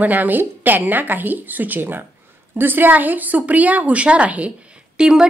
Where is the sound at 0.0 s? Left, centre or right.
Right.